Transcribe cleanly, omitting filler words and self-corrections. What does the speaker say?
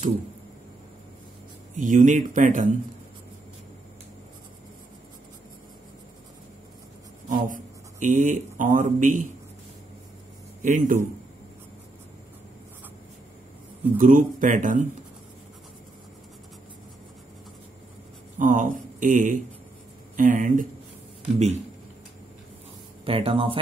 To unit pattern of A or B into group pattern of A and B. Pattern of